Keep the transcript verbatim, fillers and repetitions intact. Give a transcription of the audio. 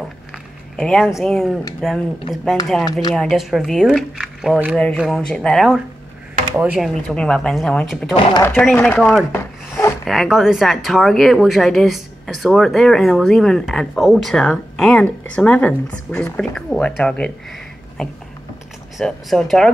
If you haven't seen them, this Ben ten video I just reviewed, well, you better go and check that out. But we shouldn't be talking about Ben ten, we should be talking about trading the card. I got this at Target, which I just saw it there, and it was even at Ulta and some Evans, which is pretty cool at Target. Like, so, so Target.